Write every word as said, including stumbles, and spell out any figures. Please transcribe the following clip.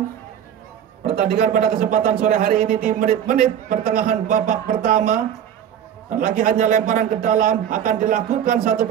Pertandingan pada kesempatan sore hari ini di menit-menit pertengahan babak pertama. Dan lagi hanya lemparan ke dalam akan dilakukan satu.